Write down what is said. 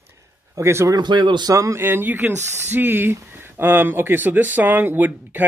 Okay, so we're going to play a little something, and you can see, okay, so this song would